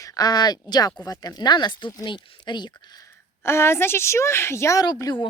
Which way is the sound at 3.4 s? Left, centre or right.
Left.